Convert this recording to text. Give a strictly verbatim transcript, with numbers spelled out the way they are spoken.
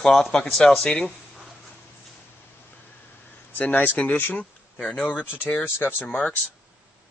Cloth bucket style seating. It's in nice condition. There are no rips or tears, scuffs or marks.